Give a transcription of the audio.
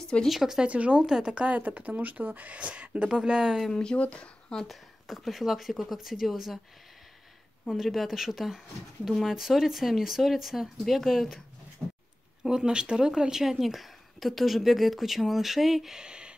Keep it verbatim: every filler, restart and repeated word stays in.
Водичка, кстати, желтая такая, это потому что добавляем йод от, как профилактику кокцидиоза. Вон ребята что-то думают, ссориться им, не ссориться, бегают. Вот наш второй крольчатник. Тут тоже бегает куча малышей.